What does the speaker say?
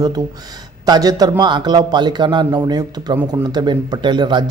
હતું. તાજેતરમાં આંકલાવ પાલિકાના નવનિયુક્ત પ્રમુખ ઉન્નતિબેન પટેલે રાજ્ય